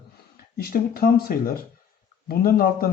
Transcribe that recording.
İşte bu tam sayılar bunların altlarına